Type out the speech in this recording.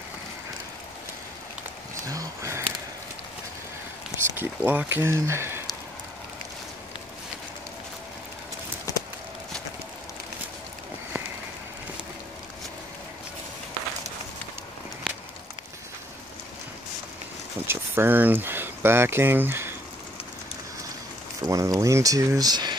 No. Just keep walking. Bunch of fern backing for one of the lean-tos.